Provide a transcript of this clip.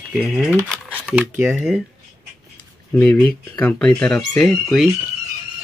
हैं ये क्या है, मे भी कंपनी तरफ से कोई।